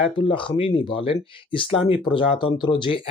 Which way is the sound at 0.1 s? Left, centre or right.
Centre.